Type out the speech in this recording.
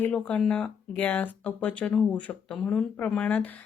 लोकांना गॅस, अपचन होऊ शकतं, म्हणून प्रमाणात.